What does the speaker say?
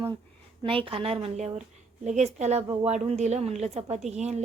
मग नाही खाणार म्हणल्यावर लगेच त्याला वाढून दिलं, म्हणलं चपाती घे.